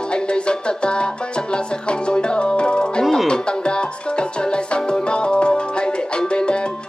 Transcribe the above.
Anh đây rất thật thà, chắc là sẽ không dối đâu. Anh không tăng ga, kéo trở lại sao tôi mau. Hãy để anh bên em.